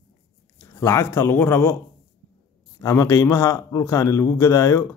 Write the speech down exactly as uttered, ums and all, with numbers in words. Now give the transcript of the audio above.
Lacagta lagu rabo ama qiimaha dhulkani lagu gadaayo.